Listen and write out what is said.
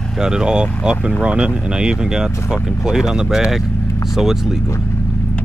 Got it all up and running, and I even got the fucking plate on the back, so it's legal.